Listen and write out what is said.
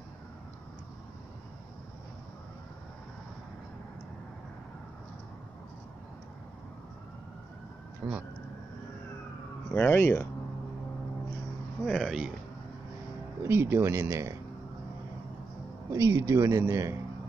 Come on. Where are you? Where are you? What are you doing in there? What are you doing in there?